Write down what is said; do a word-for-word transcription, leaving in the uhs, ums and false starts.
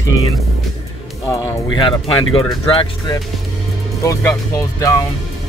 Uh, we had a plan to go to the drag strip. Those got closed down.